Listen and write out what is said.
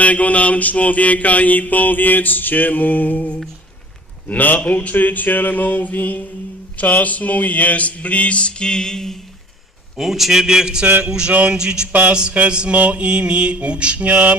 Nam człowieka i powiedzcie mu: Nauczyciel mówi, czas mój jest bliski. U ciebie chcę urządzić paschę z moimi uczniami.